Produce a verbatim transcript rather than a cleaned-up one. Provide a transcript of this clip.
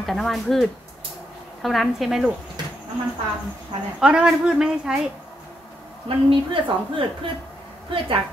กับน้ำมันพืช เท่านั้นใช่ไหมลูก น้ำมันปาล์มค่ะเนี่ย อ๋อน้ำมันพืชไม่ให้ใช้ มันมีพืชสองพืชพืชพืชจาก